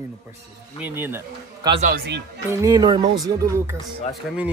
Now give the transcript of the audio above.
Menino, parceiro. Menina. Casalzinho. Menino, irmãozinho do Lucas. Eu acho que é menino.